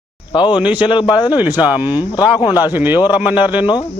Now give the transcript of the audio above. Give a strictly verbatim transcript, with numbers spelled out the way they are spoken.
అవు, నీ చెల్లెలకు బాగాలేదని పిలిచినాం, రాకుండా ఉండాల్సింది. ఎవరు రమ్మన్నారు నిన్ను?